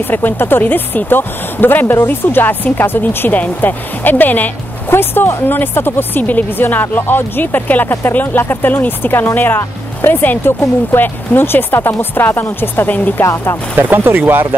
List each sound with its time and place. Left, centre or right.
0.1 s speech: left
13.2 s speech: left
13.7 s speech: right